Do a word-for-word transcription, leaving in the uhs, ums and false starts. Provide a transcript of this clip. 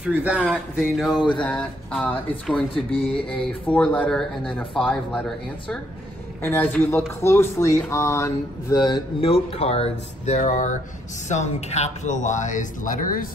Through that, they know that uh, it's going to be a four letter and then a five letter answer. And as you look closely on the note cards, there are some capitalized letters.